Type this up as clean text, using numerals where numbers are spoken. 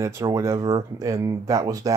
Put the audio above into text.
or whatever, and that was that.